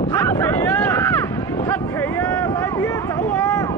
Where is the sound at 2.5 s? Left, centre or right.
Centre.